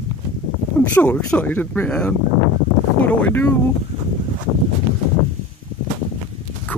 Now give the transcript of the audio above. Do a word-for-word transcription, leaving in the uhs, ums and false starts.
I'm so excited, man. What do I do?